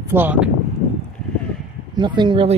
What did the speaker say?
Vlog. Nothing really